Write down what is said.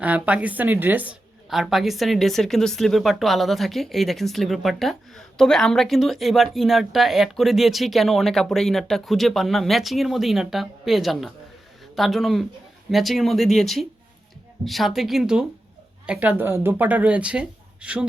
Pakistani dress. আর পাকিস্তানি ড্রেসের কিন্তু স্লিভের পার্টটাও আলাদা থাকে। এই দেখেন স্লিভের পার্টটা। তবে আমরা কিন্তু এবার ইনারটা অ্যাড করে দিয়েছি, কেন অনেক কাপড়ে ইনারটা খুঁজে পান না, ম্যাচিংয়ের মধ্যে ইনারটা পেয়ে যান না, তার জন্য ম্যাচিংয়ের মধ্যে দিয়েছি। সাথে কিন্তু একটা দোপাট্টা রয়েছে সুন্দর।